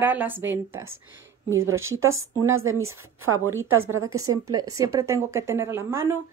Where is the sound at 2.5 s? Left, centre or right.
Right.